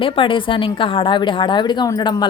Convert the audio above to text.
పడేసాను. ఇంకా హడావిడి హడావిడిగా ఉండడం వల్ల.